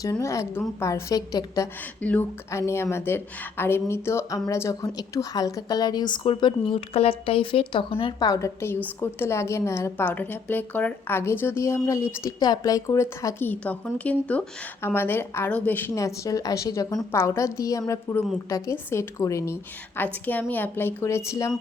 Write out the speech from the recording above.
জন্য একদম পারফেক্ট একটা লুক আনে আমাদের। আর এমনিতেও আমরা যখন একটু হালকা কালার ইউজ করবো, নিউড কালার টাইপের, তখন আর পাউডারটা ইউজ করতে লাগে না। আর পাউডার অ্যাপ্লাই করার আগে যদি আমরা লিপস্টিকটা অ্যাপ্লাই করে থাকি, তখন কিন্তু আমাদের আরও বেশি ন্যাচারাল আসে যখন পাউডার দিয়ে আমরা পুরো মুখটাকে সেট করে নিই। আজকে আমি অ্যাপ্লাই করেছিলাম।